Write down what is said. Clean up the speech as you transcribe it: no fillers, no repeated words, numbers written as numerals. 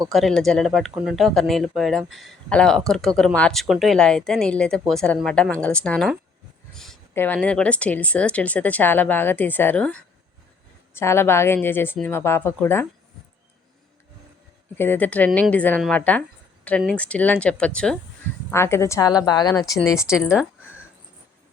ఒక్కొక్కరు ఇలా జల్లెడ పట్టుకుంటుంటే ఒకరు నీళ్ళు పోయడం, అలా ఒకరికొకరు మార్చుకుంటూ ఇలా అయితే నీళ్ళు అయితే పోసారనమాట మంగళ స్నానం. ఇవన్నీ కూడా స్టిల్స్ అయితే చాలా బాగా తీశారు. చాలా బాగా ఎంజాయ్ చేసింది మా పాప కూడా. ఇక ఇదైతే ట్రెండింగ్ డిజైన్ అనమాట, ట్రెండింగ్ స్టిల్ అని చెప్పొచ్చు. నాకైతే చాలా బాగా నచ్చింది ఈ స్టిల్.